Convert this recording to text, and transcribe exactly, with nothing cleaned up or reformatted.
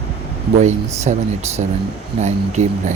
Boeing seven eight seven nine Dreamliner.